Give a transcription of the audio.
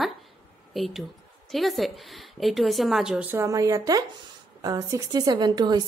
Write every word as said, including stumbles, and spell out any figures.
এইটো, ঠিক আছে, এইটো হৈছে মাজৰ। চ' আমাৰ ইয়াতে ছিক্সটি ছেভেনটো হৈছে।